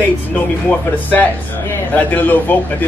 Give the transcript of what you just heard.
States know me more for the sax. But I did a little vocal. I did.